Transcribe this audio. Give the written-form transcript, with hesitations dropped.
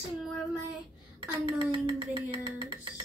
More of my annoying videos.